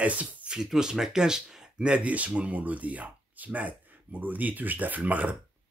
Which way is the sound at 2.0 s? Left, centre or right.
Right.